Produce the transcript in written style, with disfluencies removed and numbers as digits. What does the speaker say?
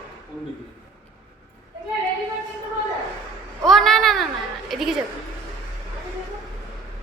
কোন দিকে? ও না না না না, এদিকে যাবো।